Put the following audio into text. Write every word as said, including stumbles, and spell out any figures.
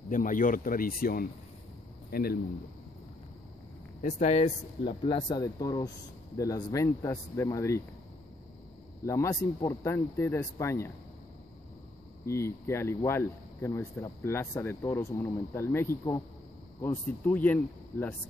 De mayor tradición en el mundo. Esta es la Plaza de Toros de las Ventas de Madrid, la más importante de España y que, al igual que nuestra Plaza de Toros Monumental México, constituyen las